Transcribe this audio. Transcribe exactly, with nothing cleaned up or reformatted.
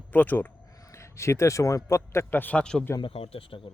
প্রচুর। শীতের সময় প্রত্যেকটা শাকসবজি আমরা খাওয়ার চেষ্টা করব।